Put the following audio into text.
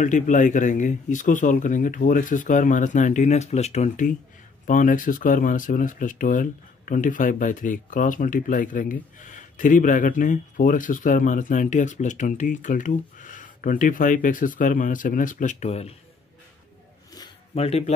Multiply करेंगे, इसको solve करेंगे 4x² minus 19x plus 20 upon x² minus 7x plus 12 25 by 3। Cross multiply करेंगे 3 bracket में 4x² minus 90x plus 20 equal to 25x² minus 7x plus 12। Multiply.